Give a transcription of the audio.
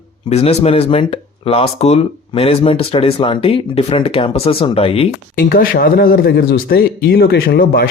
Business management, law school, management studies లాంటి different campuses ఉంటాయి. ఇంకా షాద్నగర్ దగ్గర చూస్తే ఈ లొకేషన్ లో.